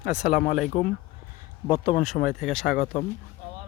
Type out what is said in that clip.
আসসালামু আলাইকুম। বর্তমান সময় থেকে স্বাগতম।